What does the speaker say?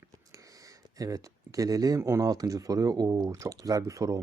Evet, gelelim 16. soruya. Oo, çok güzel bir soru olmuş.